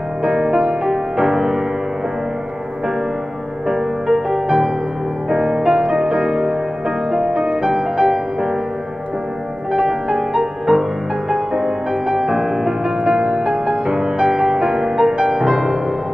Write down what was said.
(no speech)